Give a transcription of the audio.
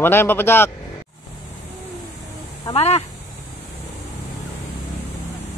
Tama na yan, Papa Jack. Tama na.